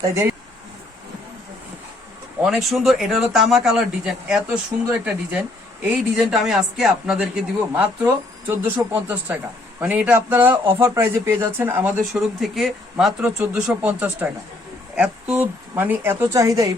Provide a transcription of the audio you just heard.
তাই দেরি। অনেক সুন্দর, এটা হলো তামা কালার ডিজাইন, এত সুন্দর একটা ডিজাইন। এই ডিজাইনটা আমি আজকে আপনাদেরকে দিব মাত্র 1450 টাকা। মানে এটা আপনারা অফার প্রাইজে পেয়ে যাচ্ছেন আমাদের শোরুম থেকে মাত্র 1450 টাকা। এত মানে এত চাহিদা এই।